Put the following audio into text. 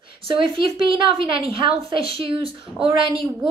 So if you've been having any health issues or any